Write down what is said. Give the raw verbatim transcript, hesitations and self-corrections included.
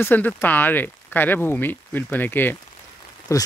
Cent താഴെ കരഭൂമി വിൽപ്പനയ്ക്ക്.